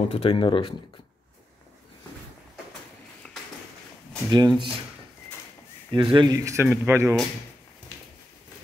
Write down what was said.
Tutaj narożnik. Więc jeżeli chcemy dbać o